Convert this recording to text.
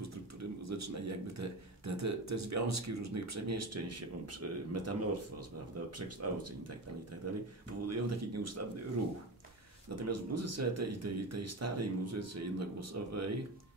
Struktury muzycznej, jakby te związki różnych przemieszczeń się, metamorfoz, prawda, przekształceń i tak dalej, powodują taki nieustanny ruch. Natomiast w muzyce tej starej muzyce jednogłosowej